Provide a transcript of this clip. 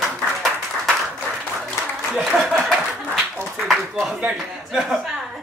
Yeah. I'll take the applause. Thank you.